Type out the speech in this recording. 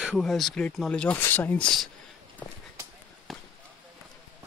Who has great knowledge of science.